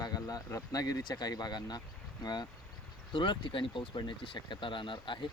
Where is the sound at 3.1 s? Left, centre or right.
Left.